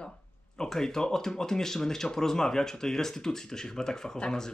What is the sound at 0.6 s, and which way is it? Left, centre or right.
Speech, centre.